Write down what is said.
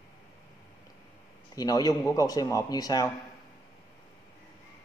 Thì nội dung của câu C1 như sau.